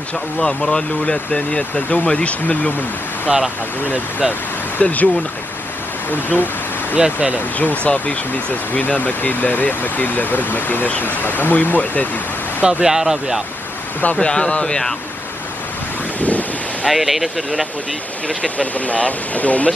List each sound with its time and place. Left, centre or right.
0.4 s speech: centre; by 2.7 s left
3.3 s speech: centre
4.8 s speech: left
6.0 s speech: left
7.0 s speech: right
7.3 s speech: left
12.6 s speech: centre
14.2 s speech: left
16.2 s waves: left
16.8 s speech: centre
18.4 s speech: left